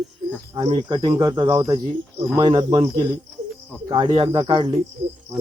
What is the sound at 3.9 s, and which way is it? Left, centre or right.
Speech, right.